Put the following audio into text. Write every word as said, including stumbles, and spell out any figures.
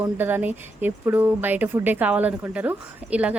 ఉంటారని ఎప్పుడు బయట ఫుడ్డే కావాలనుకుంటారు. ఇలాగ.